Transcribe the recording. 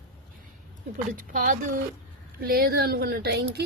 ఇప్పుడు పాదు లేదు అనుకున్న టైంకి.